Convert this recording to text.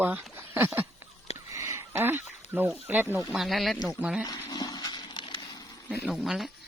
อะหนุกแรดหนุกมาแล้วแรดหนุกมาแล้ว แรดหนุกมาแล้ว